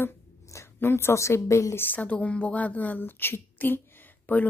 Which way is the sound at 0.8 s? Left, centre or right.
Left.